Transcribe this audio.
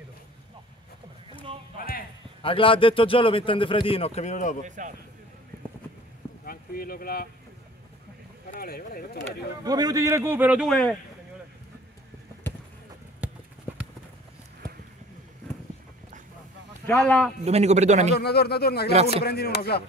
A Cla ha detto giallo mettendo Fratino, ho capito dopo. Esatto. Tranquillo, Cla. 2 minuti di recupero, 2. Gialla. Domenico, perdonami. Torna, torna, torna, Cla, Grazie. Uno, prendine uno, Cla.